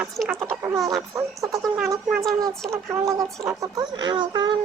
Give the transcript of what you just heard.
পাচ্ছেন কতটুকু হয়ে গেছে। খেতে কিন্তু অনেক মজা হয়েছিল, ভালো লেগেছিল খেতে। আর এই গরমের।